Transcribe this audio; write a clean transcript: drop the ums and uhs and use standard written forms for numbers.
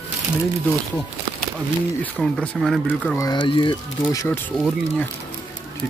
नहीं जी दोस्तों, अभी इस काउंटर से मैंने बिल करवाया, ये दो शर्ट्स और ली हैं, ठीक।